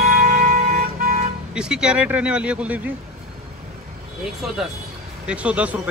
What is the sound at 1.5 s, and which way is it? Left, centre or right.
Speech, centre.